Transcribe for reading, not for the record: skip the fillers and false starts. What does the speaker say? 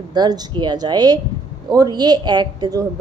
दर्ज किया जाए। और ये एक्ट जो